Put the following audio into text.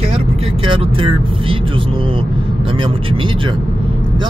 Quero porque quero ter vídeos na minha multimídia.